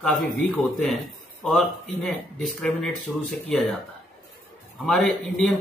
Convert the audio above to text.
काफ़ी वीक होते हैं और इन्हें डिस्क्रिमिनेट शुरू से किया जाता है। हमारे इंडियन।